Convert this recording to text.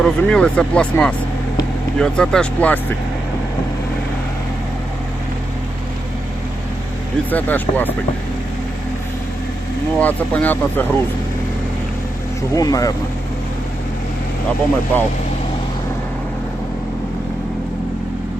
Розуміли, це пластмас. І оце теж пластик. І це теж пластик. Ну, а це, понятно, це груз. Чугун, мабуть. Або метал.